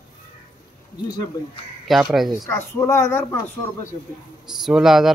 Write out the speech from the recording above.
जी sir भाई। क्या price है इसका? 16,500 रुपये सर भाई। 16,000।